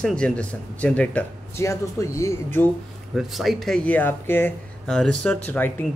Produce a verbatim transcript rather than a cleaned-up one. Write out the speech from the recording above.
Generation generator. जी हाँ दोस्तों, ये जो वेबसाइट है ये आपके रिसर्च राइटिंग।